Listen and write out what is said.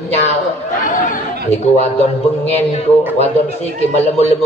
Nyal. Iku wadon bengen ku, wadon siki melemu-lemu.